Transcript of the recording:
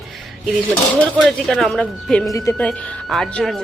ইলিশ মাছের ঝোল করেছি, কারণ আমরা ফ্যামিলিতে প্রায় 8 জন।